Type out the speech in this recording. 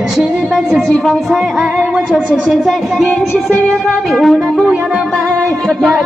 吃饭自己方才爱我就趁现在，年轻岁月何必无奈，不要两败。